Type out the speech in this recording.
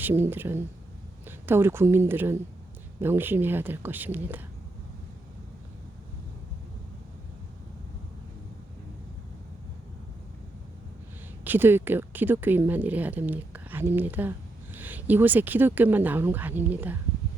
시민들은 또 우리 국민들은 명심해야 될 것입니다. 기독교인만 이래야 됩니까? 아닙니다. 이곳에 기독교만 나오는 거 아닙니다.